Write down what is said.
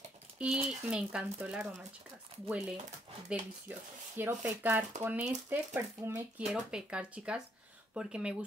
Y me encantó el aroma, chicas. Huele delicioso. Quiero pecar con este perfume, quiero pecar, chicas, porque me gusta.